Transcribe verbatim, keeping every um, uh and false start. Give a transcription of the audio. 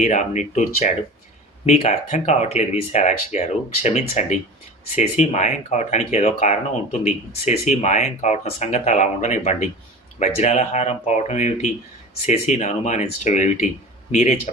శ్రీరామ్ నిట్టూర్చాడు. మీకు అర్థం కావట్లేదు విశాలాక్షి గారు, క్షమించండి. శశి మాయం కావటానికి ఏదో కారణం ఉంటుంది. శశి మాయం కావటం సంగతి అలా ఉండనివ్వండి. వజ్రాలహారం పోవటం ఏమిటి? శశిని అనుమానించడం ఏమిటి? మీరే చెప్పండి.